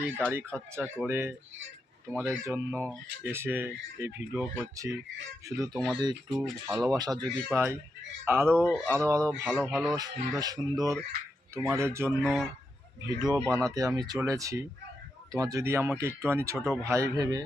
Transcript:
গাড়ি খরচা করে তোমাদের জন্য এসে এই ভিডিও করছি। শুধু তোমাদের একটু ভালোবাসা যদি পাই, আরও আরও আরও ভালো ভালো সুন্দর সুন্দর তোমাদের জন্য ভিডিও বানাতে আমি চলেছি। তোমার যদি আমাকে একটুখানি ছোটো ভাই ভেবে।